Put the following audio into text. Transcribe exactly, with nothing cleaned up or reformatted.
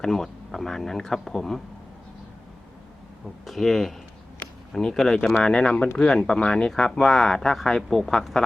กันหมดประมาณนั้นครับผม โอเค วันนี้ก็เลยจะมาแนะนำเพื่อนๆประมาณนี้ครับว่าถ้าใครปลูกผักสลัด